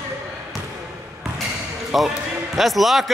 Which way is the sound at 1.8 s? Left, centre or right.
Centre.